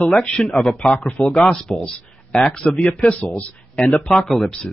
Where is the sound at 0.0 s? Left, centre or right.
Centre.